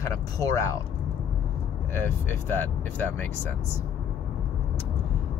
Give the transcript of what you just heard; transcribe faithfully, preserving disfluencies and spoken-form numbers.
Kind of pour out, if, if that if that makes sense.